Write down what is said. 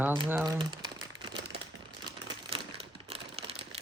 Зелень.